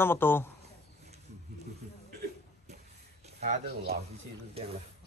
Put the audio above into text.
那么多。它这种老机器是这样的。